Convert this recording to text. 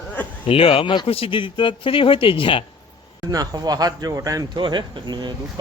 લ્યો, અમારે ખુશી દીદી તરત ફ્રી હોતી ગયા. ના, 7:15 જેવો ટાઈમ થયો છે અને દુકાન.